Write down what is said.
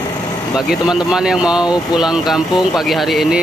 Bagi teman-teman yang mau pulang kampung pagi hari ini,